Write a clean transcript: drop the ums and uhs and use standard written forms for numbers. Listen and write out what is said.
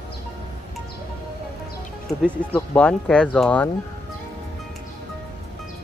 So this is Lucban, Quezon.